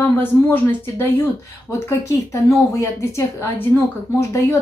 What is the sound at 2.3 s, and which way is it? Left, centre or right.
A woman's voice, left.